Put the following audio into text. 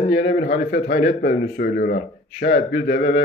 Yerine bir halife tayin etmediğini söylüyorlar. Şayet bir deve ve